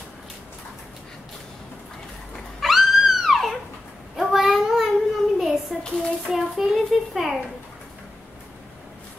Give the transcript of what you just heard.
Eu não lembro o nome desse, só que esse é o Phineas e Ferb.